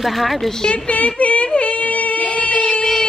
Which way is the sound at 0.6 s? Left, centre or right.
Left.